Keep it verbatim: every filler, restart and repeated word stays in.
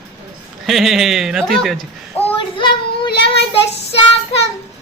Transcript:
હે હે હે, નથી તે હજી. ઊર્ધ્વમૂલમધઃશાખમ.